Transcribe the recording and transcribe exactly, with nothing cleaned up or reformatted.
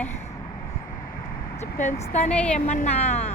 పెంచుతానే ఏమన్నా.